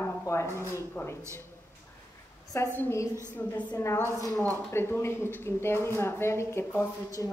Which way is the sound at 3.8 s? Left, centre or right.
Left.